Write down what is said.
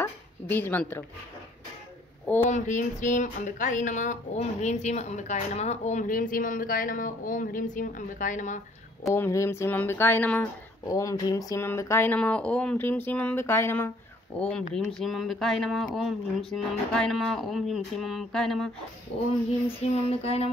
बीज मंत्र। ओम ह्रीं श्रीं अंबिकाय नमः। ओम ह्रीं श्रीं अंबिकाय नमः। ओम ह्रीं श्रीं अंबिकाय नमः। ओम ह्रीं श्रीं अंबिकाय नमः। ओम ह्रीं श्रीं अंबिकाय नमः। ओम ह्रीं श्रीं अंबिकाय नमः। ओम ह्रीं श्रीं अंबिकाय नमः। ओम ह्रीं श्रीं अंबिकाय नमः। ओम ह्रीं श्रीं अंबिकाय नमः। ओम ह्रीं श्रीं अंबिकाय नमः। ओम ह्रीं श्रीं अंबिकाय नमः। ओम ह्रीं श्रीं अंबिकाय नमः।